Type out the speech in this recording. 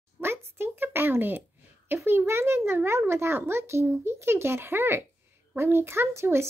Let's think about it. If we run in the road without looking, we could get hurt. When we come to a